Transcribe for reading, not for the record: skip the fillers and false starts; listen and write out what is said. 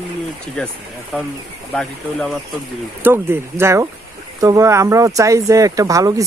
ঠিক আছে, এখন বাকিটা হলো আমার তকদির। তকদির। যাই হোক, তবে আমরাও চাই যে একটা ভালো কিছু।